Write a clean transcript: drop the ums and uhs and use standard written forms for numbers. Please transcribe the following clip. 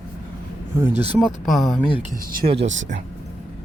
여기 이제 스마트팜이 이렇게 지어졌어요.